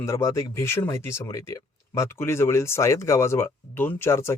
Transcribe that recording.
संदर्भात एक भीषण माहिती समोर येते. भातकुली जवळील सायत गावाजवळ दोन चारचाकी.